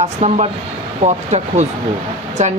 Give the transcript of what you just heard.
5 number পদটা খুঁজবো, 4।